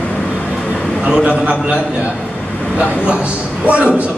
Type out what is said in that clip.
Kalau udah kena belanja, nggak puas. Waduh. Bisa.